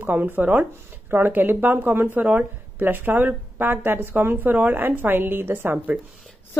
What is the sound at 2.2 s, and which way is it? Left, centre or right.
A woman's voice, right.